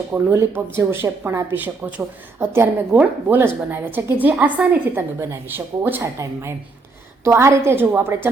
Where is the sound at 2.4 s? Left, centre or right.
Right.